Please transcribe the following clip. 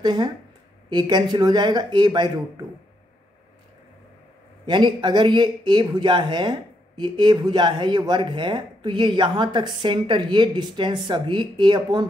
हैं, ए कैंसिल हो जाएगा, ए बाई √2। यानी अगर ये ए भुजा है, ये ए भुजा है, ये वर्ग है, तो ये यहाँ तक सेंटर, ये डिस्टेंस सभी ए अपॉन।